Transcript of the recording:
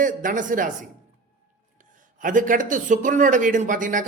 தனுசு ராசி. அதுக்கடுத்து சுக்கிரனோட வீடுன்னு பார்த்தீங்கன்னாக்கா.